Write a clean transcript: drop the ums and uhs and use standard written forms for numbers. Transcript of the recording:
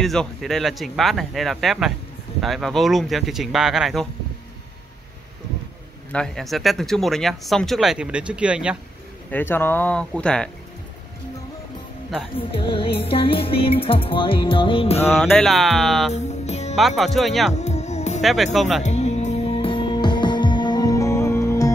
Rồi thì đây là chỉnh bass này, đây là tép này. Đấy, và volume thì em chỉ chỉnh ba cái này thôi. Đây, em sẽ test từng chiếc một này nhá. Xong trước này thì mình đến trước kia anh nhá. Để cho nó cụ thể. Đây. Đây là bass vào trước anh nhá. Tép về không này.